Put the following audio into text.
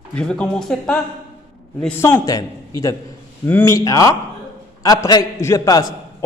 Je vais commencer par les centaines. إذا 100. Après, je passe.